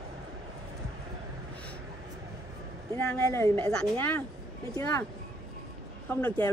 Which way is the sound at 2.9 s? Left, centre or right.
Centre.